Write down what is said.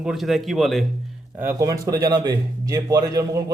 করেছে তাই কি বলে? কমেন্টস করে জানাবে। যে পরে জন্মগ্রহণ।